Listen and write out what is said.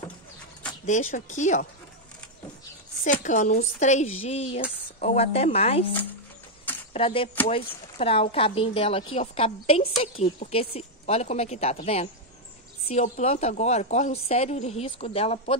Deixo aqui, ó, secando uns 3 dias ou até mais, pra depois, pra o cabinho dela aqui, ó, ficar bem sequinho. Porque se, olha como é que tá, tá vendo? Se eu planto agora, corre um sério risco dela.